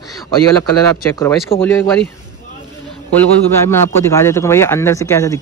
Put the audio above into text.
और ये वाला कलर आप चेक करो भाई, इसको खोलिए एक बारी, खोल खोल के भाई मैं आपको दिखा देता हूँ भैया अंदर से कैसा दिखता।